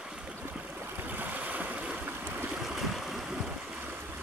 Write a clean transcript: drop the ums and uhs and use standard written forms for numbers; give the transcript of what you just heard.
(no speech)